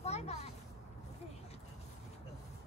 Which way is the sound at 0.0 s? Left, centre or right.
Left.